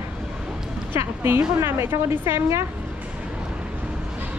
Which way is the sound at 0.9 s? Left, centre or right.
Right.